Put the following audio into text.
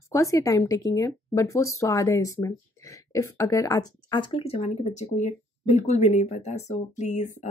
Course ये time taking है, but वो स्वाद है इसमें। इफ़ अगर आजकल के ज़माने के बच्चे को ये बिल्कुल भी नहीं पता, सो प्लीज़।